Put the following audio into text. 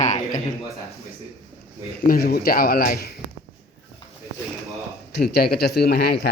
ายกัน ไม่รู้จะเอาอะไร ถืกใจก็จะซื้อมาให้ค่ะ